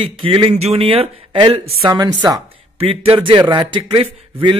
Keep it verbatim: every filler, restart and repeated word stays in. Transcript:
Keeling Junior, L Semenza, Peter J Ratcliffe, Will.